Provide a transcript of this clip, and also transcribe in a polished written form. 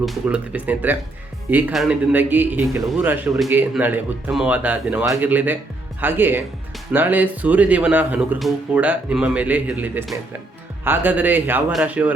ರೂಪುಗೊಳ್ಳುತ್ತವೆ ಸ್ನೇಹಿತರೆ. ಈ ಕಾರಣದಿಂದಾಗಿ ಈ ಕೆಲವು ರಾಶಿಯವರಿಗೆ ನಾಳೆ ಉತ್ತಮವಾದ ದಿನವಾಗಿರಲಿದೆ. ಹಾಗೆ ನಾಳೆ ಸೂರ್ಯದೇವನ ಅನುಗ್ರಹವೂ ಕೂಡ ನಿಮ್ಮ ಮೇಲೆ ಇರಲಿದೆ ಸ್ನೇಹಿತರೆ. ಹಾಗಾದರೆ ಯಾವ ರಾಶಿಯವರ